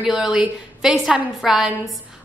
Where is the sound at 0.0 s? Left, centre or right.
Centre.